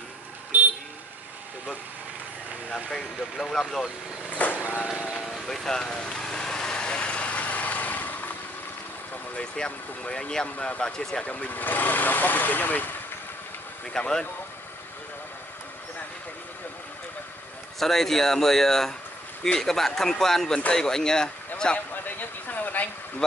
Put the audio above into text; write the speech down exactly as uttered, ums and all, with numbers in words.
Chữ Tự Vực. Làm cây cũng được lâu năm rồi mà bây giờ cho mọi người xem cùng với anh em và chia sẻ cho mình, đóng góp ý kiến cho mình. Mình cảm ơn. Sau đây thì mời quý vị các bạn tham quan vườn cây của anh Trọng.